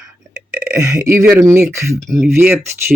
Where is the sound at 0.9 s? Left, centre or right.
Centre.